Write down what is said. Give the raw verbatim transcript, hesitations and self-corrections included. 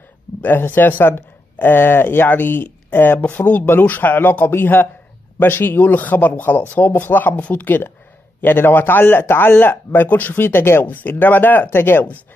أساسا آه يعني آه مفروض ملوش علاقة بيها، ماشي، يقول الخبر وخلاص. هو بصراحة المفروض كده، يعني لو هتعلق تعلق ما يكونش فيه تجاوز، إنما ده تجاوز.